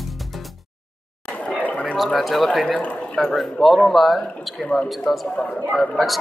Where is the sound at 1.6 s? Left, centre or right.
Left.